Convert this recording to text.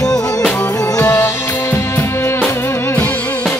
红。